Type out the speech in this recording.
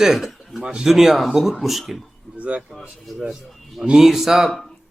দুনিয়া বহুত মুশকিল। Mir Saheb.